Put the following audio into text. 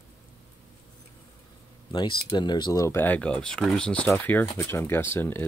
Nice. Then there's a little bag of screws and stuff here, which I'm guessing